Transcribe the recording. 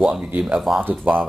Vorangegeben erwartet waren.